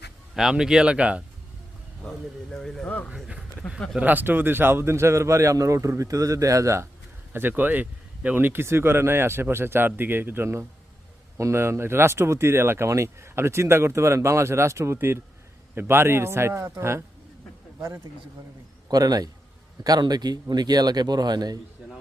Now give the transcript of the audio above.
হ্যাঁ, আপনি কি এলাকা? রাষ্ট্রপতি শাহাবুদ্দিন সাহেবের বাড়ি আপনার অটোর ভিতরে যে দেখা যা। আচ্ছা, উনি কিছুই করে নাই আশেপাশে চারদিকে জন্য উন্নয়ন। এটা রাষ্ট্রপতির এলাকা, মানে আপনি চিন্তা করতে পারেন বাংলাদেশের রাষ্ট্রপতির বাড়ির সাইড। হ্যাঁ, বাড়িতে কিছু করে নাই। করে নাই, কারণটা কি? উনি কি এলাকায় বড় হয় নাই?